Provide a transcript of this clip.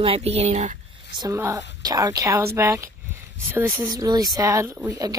Might be getting our cows back. So this is really sad.